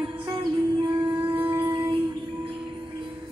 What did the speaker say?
चली आई।